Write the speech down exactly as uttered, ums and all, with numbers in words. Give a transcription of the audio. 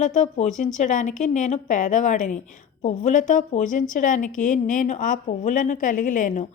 పూజించడానికి నేను పేదవాడిని. పువ్వులతో పూజించడానికి నేను ఆ పువ్వులను కలిగి లేను.